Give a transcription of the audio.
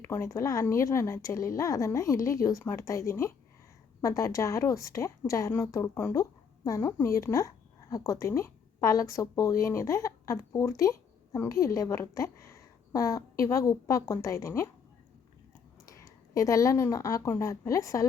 ಇಟ್ಕೊಂಡಿದ್ವಲ್ಲ, ಆ ನೀರನ್ನ ನಾನು ಚೆಲ್ಲಿಲ್ಲ, ಅದನ್ನು ಇಲ್ಲಿಗೆ ಯೂಸ್ ಮಾಡ್ತಾಯಿದ್ದೀನಿ. ಮತ್ತು ಆ ಜಾರು ಅಷ್ಟೇ, ಜಾರನ್ನು ತೊಳ್ಕೊಂಡು ನಾನು ನೀರನ್ನ ಹಾಕ್ಕೋತೀನಿ. ಪಾಲಕ್ ಸೊಪ್ಪು ಏನಿದೆ ಅದು ಪೂರ್ತಿ ನಮಗೆ ಇಲ್ಲೇ ಬರುತ್ತೆ. ಇವಾಗ ಉಪ್ಪು ಹಾಕ್ಕೊತಾ ಇದ್ದೀನಿ. ಇದೆಲ್ಲನೂ ಹಾಕ್ಕೊಂಡಾದಮೇಲೆ ಸ್ವಲ್ಪ.